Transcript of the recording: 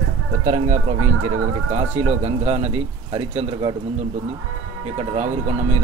ఉత్తరంగా ప్రవహించేది ఒకటి కాశీలో గంగా నది హరిశ్చంద్ర ఘాటు ముందు ఉంటుంది. ఇక్కడ రావూరు కొండ మీద.